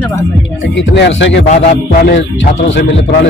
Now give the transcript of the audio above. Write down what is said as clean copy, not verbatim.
नवाजा गया। इतने अरसे के बाद आप पुराने छात्रों से मिले, पुराने।